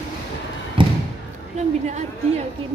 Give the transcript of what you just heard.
Lambina Ardi yakin.